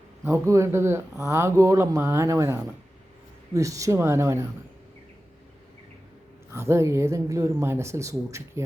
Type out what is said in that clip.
നമുക്ക് വേണ്ടത് ആഗോള മാനവനാണ്, വിശ്വമാനവനാണ്. അത് ഏതെങ്കിലും ഒരു മനസ്സിൽ സൂക്ഷിക്കുക.